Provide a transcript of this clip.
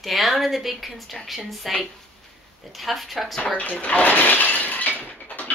Down in the big construction site, the tough trucks work with all.